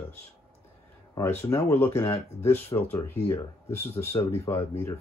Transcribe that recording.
All right, so now we're looking at this filter here. This is the 75 meter